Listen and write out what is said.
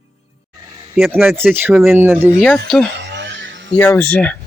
15 хвилин на дев'яту. Я вже.